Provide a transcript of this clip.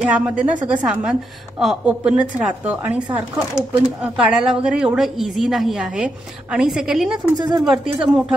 ह्यामध्ये ना सगळं सामान ओपनच राहतं आणि सारखं ओपन काढायला वगैरे एवढं इझी नाही आहे. आणि सेकंडली ना, तुमचं जर वरती असं मोठं